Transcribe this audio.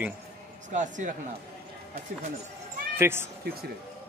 इसका 80 रखना, 80 final. Fix. Fix rate.